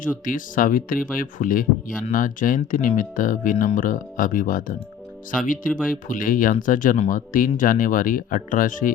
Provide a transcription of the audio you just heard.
ज्योती सावित्रीबाई फुले यांना जयंतीनिमित्त विनम्र अभिवादन. सावित्रीबाई फुले यांचा जन्म 3 जानेवारी 1800.